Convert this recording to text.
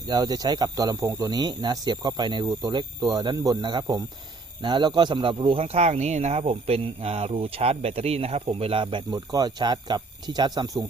เราจะใช้กับตัวลำโพงตัวนี้นะเสียบเข้าไปในรูตัวเล็กตัวด้านบนนะครับผม นะแล้วก็สำหรับรูข้างๆนี้นะครับผมเป็นรูชาร์จแบตเตอรี่นะครับผมเวลาแบตหมดก็ชาร์จกับที่ชาร์จซัมซุง